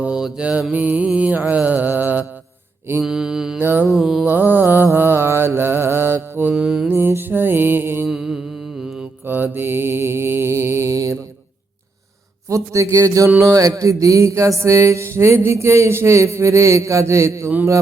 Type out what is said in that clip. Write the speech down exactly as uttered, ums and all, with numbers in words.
جميعا إن الله على كل شيء قدير। প্রত্যেকের জন্য একটি দিক আছে, সেই দিকেই সে ফিরে, কাজে তোমরা।